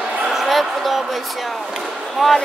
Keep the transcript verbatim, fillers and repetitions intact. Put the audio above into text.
Дуже подобається. Маріо.